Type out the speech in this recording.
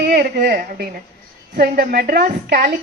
இருக்கு அப்படின்னு. ஸோ இந்த மெட்ராஸ்.